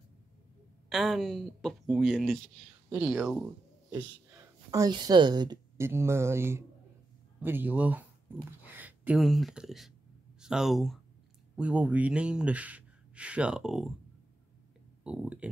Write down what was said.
And before we end this video, as I said in my video, we'll be doing this. So we will rename the show.